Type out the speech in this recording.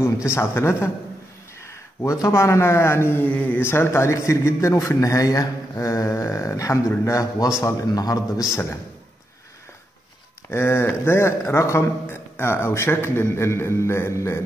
يوم 9/3. وطبعا أنا يعني سألت عليه كتير جدا، وفي النهاية الحمد لله وصل النهاردة بالسلام. ده رقم أو شكل.